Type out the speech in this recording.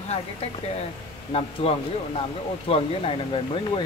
Hai cái cách làm chuồng, ví dụ làm cái ô chuồng như thế này là người mới nuôi.